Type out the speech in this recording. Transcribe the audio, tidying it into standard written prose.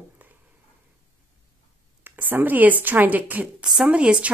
Somebody is trying